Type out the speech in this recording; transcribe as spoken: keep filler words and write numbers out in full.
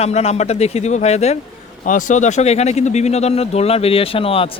আমরা নাম্বারটা দেখিয়ে দিব ভাইয়াদের। সো দর্শক, এখানে কিন্তু বিভিন্ন ধরনের দোলনার ভেরিয়েশনও আছে।